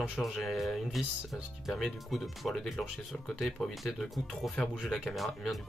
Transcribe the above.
Déclencheur, j'ai une vis, ce qui permet du coup de pouvoir le déclencher sur le côté pour éviter de coup trop faire bouger la caméra. J'aime bien du